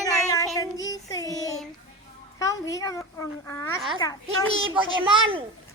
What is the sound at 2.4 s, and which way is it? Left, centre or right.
Speech, centre.